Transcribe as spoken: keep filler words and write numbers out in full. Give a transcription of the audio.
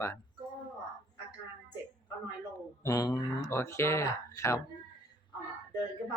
ก็อาการเจ็บก็น้อยลง อืมโอเค แล้วก็แบบ ครับ เอ่อเดินก็เบา